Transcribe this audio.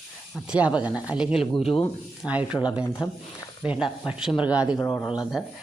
അധ്യാപകന് അല്ലെങ്കിൽ ഗുരുവും ആയിട്ടുള്ള ബന്ധം വേണ്ട പക്ഷിമൃഗാദികളോടുള്ളത്.